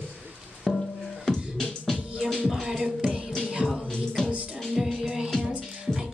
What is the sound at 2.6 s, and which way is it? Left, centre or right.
Music, centre.